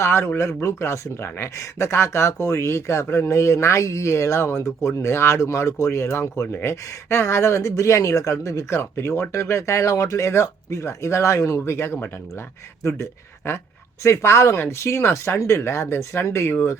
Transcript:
ஆறு உள்ளர் ப்ளூ கிராஸுன்றானே. இந்த காக்கா கோழி அப்புறம் நாயெல்லாம் வந்து கொன்று, ஆடு மாடு கோழியெல்லாம் கொன்று அதை வந்து பிரியாணியில் கலந்து விற்கிறோம். பெரிய ஹோட்டல் எல்லாம் ஹோட்டல் ஏதோ விற்கிறான். இதெல்லாம் இவனுங்க போய் கேட்க மாட்டானுங்களா துட்டு? சரி பாவங்க, அந்த சினிமா ஸ்டண்டு இல்லை, அந்த ஸ்டண்டு.